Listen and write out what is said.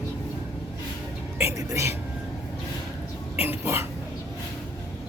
23, 24.